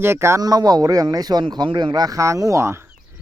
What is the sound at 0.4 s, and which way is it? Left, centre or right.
Speech, right.